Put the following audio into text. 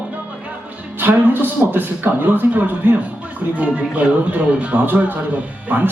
잘 해줬으면 어땠을까 이런 생각을 좀 해요. 그리고 뭔가 여러분들하고 마주할 자리가 많지.